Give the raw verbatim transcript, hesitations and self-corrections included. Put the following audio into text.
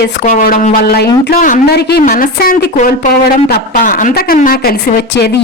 చేసుకోవడం వల్ల ఇంట్లో అందరికీ మనశ్శాంతి కోల్పోవడం తప్ప అంతకన్నా కలిసి వచ్చేది.